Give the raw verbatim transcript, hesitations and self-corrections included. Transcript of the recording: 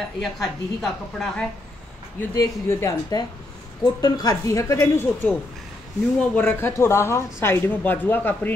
या खादी ही का कपड़ा है, यो देख लियो ध्यान से, कॉटन खादी है, कदे नहीं सोचो न्यू वर्क है थोड़ा हा साइड में बाजुआ का प्रिंट।